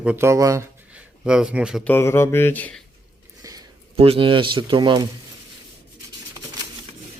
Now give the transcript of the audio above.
Gotowa. Zaraz muszę to zrobić. Później jeszcze tu mam.